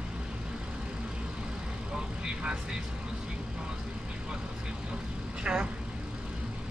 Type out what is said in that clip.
Golf Lima 615, 6400. Sí.